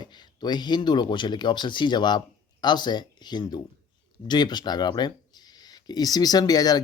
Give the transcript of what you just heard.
તો એ હિન્દુ લોકો છે, એટલે કે ઓપ્શન સી જવાબ આવશે, હિન્દુ. જોઈએ પ્રશ્ન આગળ આપણે કે ઈસવીસન 2000.